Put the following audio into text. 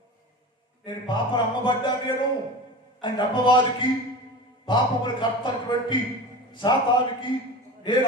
నేను పాపను అమ్మబడ్డాను నేను అని అపవాదికి, పాపములు కర్తటువంటి సాతానికి నేను.